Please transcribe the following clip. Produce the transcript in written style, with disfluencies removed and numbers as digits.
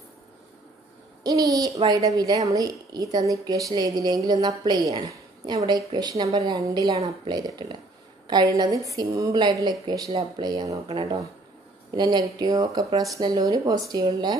ഇനി ഈ വൈയുടെ വില നമ്മൾ ഈ തന്ന ഇക്വേഷനിൽ ഏതിലെങ്കിലും ഒന്ന് അപ്ലൈ ചെയ്യാണ്. ഞാൻ ഇവിടെ ഇക്വേഷൻ നമ്പർ 2-ലാണ് അപ്ലൈ ചെയ്തിട്ടുള്ളത്. കഴിയുന്നത് സിമ്പിളായിട്ടുള്ള ഇക്വേഷനിൽ അപ്ലൈ ചെയ്യാൻ നോക്കണം കേട്ടോ. പിന്നെ നെഗറ്റീവ് ഒക്കെ പ്രശ്നമുള്ളവർ പോസിറ്റീവുള്ള.